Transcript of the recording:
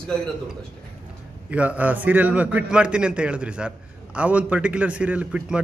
ಆಗಿರೋದು ದೊಡ್ಡದಷ್ಟೇ. ಈಗ serial quit ಮಾಡ್ತೀನಿ ಅಂತ ಹೇಳಿದ್ರಿ ಸರ್, ಆ ಒಂದು particular serial quit.